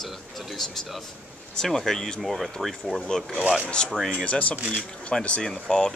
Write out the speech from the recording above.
To do some stuff. It seemed like I used more of a 3-4 look a lot in the spring. Is that something you plan to see in the fall?